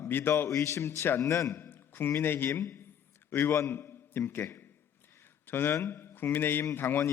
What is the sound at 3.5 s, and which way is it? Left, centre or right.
Speech, left.